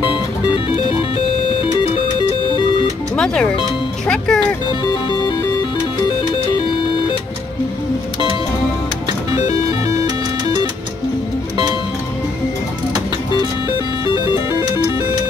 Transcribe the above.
Mother trucker!